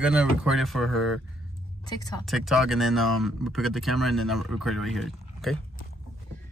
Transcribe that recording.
We're gonna record it for her TikTok, and then we pick up the camera and then I'll record it right here. Okay.